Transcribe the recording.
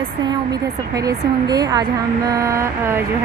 कैसे हैं? उम्मीद है सब खैरियत से होंगे। आज हम जो है।